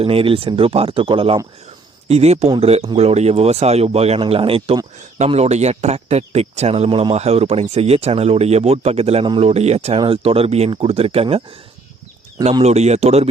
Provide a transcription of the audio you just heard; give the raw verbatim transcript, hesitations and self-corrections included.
நேரில் சென்று பார்த்து கொள்ளலாம். இதே போன்று உங்களுடைய விவசாய உபகரணங்கள் அனைத்தும் நம்மளுடைய tractor tech channel மூலமாக விற்பனை செய்ய சேனலுடைய போர்ட் பக்கத்தில் நம்மளுடைய சேனல் தொடர்பு எண் கொடுத்துருக்காங்க. நம்மளுடைய தொடர்பு.